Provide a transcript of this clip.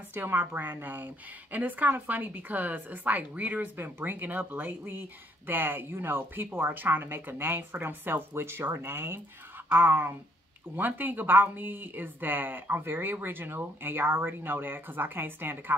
Steal my brand name. And it's kind of funny because it's like readers been bringing up lately that, you know, people are trying to make a name for themselves with your name. One thing about me is that I'm very original, and y'all already know that because I can't stand to copy.